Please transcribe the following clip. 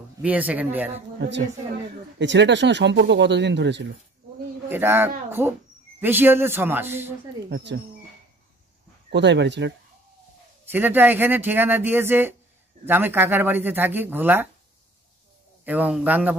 BA second year. আচ্ছা, এই ছেলেটার সঙ্গে সম্পর্ক কতদিন ধরে ছিল? এটা খুব বেশি হলে 6 মাস। আচ্ছা, কোথায় বাড়ি ছেলেটা? ছেলেটা এখানে ঠিকানা দিয়েছে যে আমি কাকার বাড়িতে থাকি ঘোলা এবং গাঙ্গা।